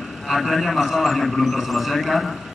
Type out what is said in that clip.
Adanya masalah yang belum terselesaikan.